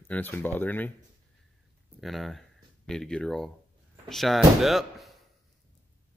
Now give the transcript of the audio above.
And it's been bothering me. And I need to get her all shined up.